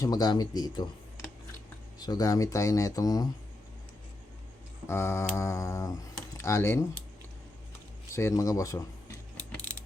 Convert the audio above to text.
Siya magamit dito. So gamit tayo na itong Allen. So yan mga boss, oh.